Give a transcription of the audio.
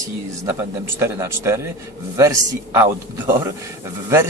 Z napędem 4x4, w wersji outdoor, w wersji